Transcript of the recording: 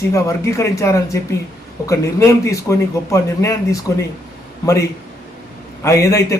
వర్గీకరించారని చెప్పి ఒక నిర్ణయం తీసుకొని, గొప్ప నిర్ణయం తీసుకొని మరి ఆ ఏదైతే